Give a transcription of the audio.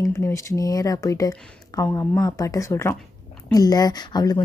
பண்ணி வச்சுட்டு நேராக போயிட்டு அவங்க அம்மா அப்பாட்ட சொல்கிறான், இல்லை அவளுக்கு.